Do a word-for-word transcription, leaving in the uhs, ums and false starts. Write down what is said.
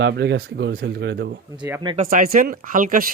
লাভ রেখে আজকে গরু সেল করে দেবো। জি, আপনি একটা চাইছেন হালকা।